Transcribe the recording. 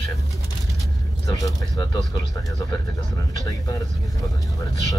Zapraszam Państwa do skorzystania z oferty gastronomicznej Bars w wagonie numer 3.